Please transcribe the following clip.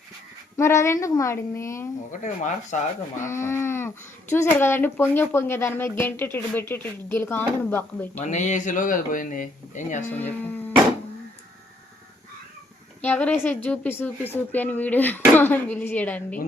మరి అదెందుకు మాడింది? ఒకటే మాట సాగు మాట. చూసారు కదండి, పొంగే పొంగే దాని మీద గెంటె పెట్టి గిలకాందును బొక్క పెట్టి. మన నెయ్యి వేసేలో కదా పోయింది, ఏం చేస్తాం చెప్పు. ఎగరేసే చూపి సూపి సూపి అని వీడియో పిలిచాడండి.